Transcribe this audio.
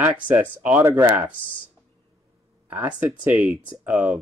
Access Autographs. Acetate of